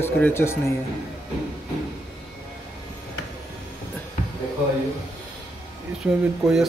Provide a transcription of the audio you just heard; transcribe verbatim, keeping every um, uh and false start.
Scratches नहीं है। इसमें भी कोई।